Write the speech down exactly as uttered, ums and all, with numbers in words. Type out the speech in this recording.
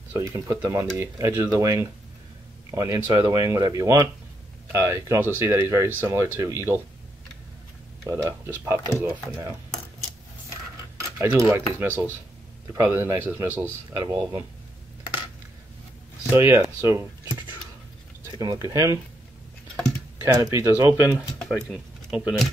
So you can put them on the edge of the wing, on the inside of the wing, whatever you want. Uh, you can also see that he's very similar to Eagle. But uh, just pop those off for now. I do like these missiles. They're probably the nicest missiles out of all of them. So yeah, so taking a look at him. Canopy does open. If I can open it.